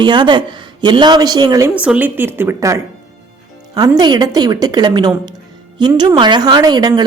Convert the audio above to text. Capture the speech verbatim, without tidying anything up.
முடியாத எல்லா விஷயங்களையும் சொல்லி தீர்த்து விட்டாள். அந்த இடத்தை விட்டு கிளம்பினோம். இன்றும் அழகான இடங்களுக்கு.